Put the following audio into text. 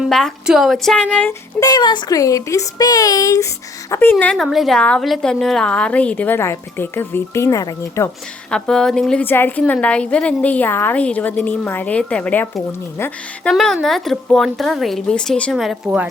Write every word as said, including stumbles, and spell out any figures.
Back to our channel Deva's Creative Space. അപ്പോൾ ഇന്ന് നമ്മൾ രാവിലെ തന്നെ ഒരു ആറ് ഇരുപതായപ്പോഴത്തേക്ക് വീട്ടിൽ നിന്ന് ഇറങ്ങിട്ടോ. അപ്പോൾ നിങ്ങൾ വിചാരിക്കുന്നുണ്ടാവും ഇവരെന്ത് ഈ ആറ് ഇരുപതിന് ഈ മഴയത്ത് എവിടെയാണ് പോകുന്നതെന്ന്. നമ്മളൊന്ന് തൃപ്പൂണിത്തുറ റെയിൽവേ സ്റ്റേഷൻ വരെ പോവാ.